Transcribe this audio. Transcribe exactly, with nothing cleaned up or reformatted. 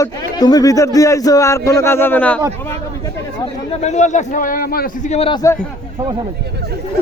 তুমি ভিতর দিয়ে আইছো, আর কোনো কাজ হবে না। ম্যানুয়াল দেখছে সবাই, আমার সিসি ক্যামেরা আছে, সমস্যা নেই।